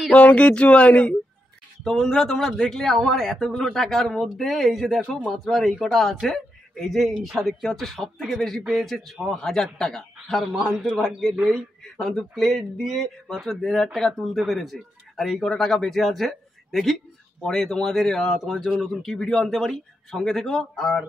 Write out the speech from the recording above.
মাম কিচ্ছু হয়নি। তো বন্ধুরা তোমরা দেখলে আমার এতগুলো টাকার মধ্যে এই যে দেখো মাত্র আর এই কটা আছে। এই যে ঈশা দেখতে পাচ্ছ সব থেকে বেশি পেয়েছে 6000 টাকা, আর মান্তুর ভাগ্যে নেই। মান্তু প্লেট দিয়ে মাত্র 1500 টাকা তুলতে পেরেছে, আর এই কটা টাকা বেঁচে আছে। দেখি পরে তোমাদের জন্য নতুন কি ভিডিও আনতে পারি, সঙ্গে থেকো আর।